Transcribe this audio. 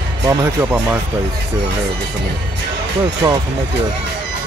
But I'm gonna hook you up on MySpace still here in just a minute. First off, I'm make your.